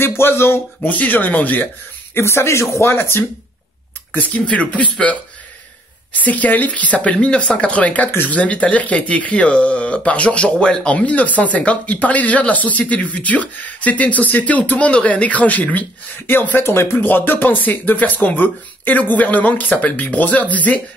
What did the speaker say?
Des poisons. Moi aussi, j'en ai mangé, hein. Et vous savez, je crois, la team, que ce qui me fait le plus peur, c'est qu'il y a un livre qui s'appelle 1984, que je vous invite à lire, qui a été écrit par George Orwell en 1950. Il parlait déjà de la société du futur. C'était une société où tout le monde aurait un écran chez lui. Et en fait, on n'aurait plus le droit de penser, de faire ce qu'on veut. Et le gouvernement, qui s'appelle Big Brother, disait,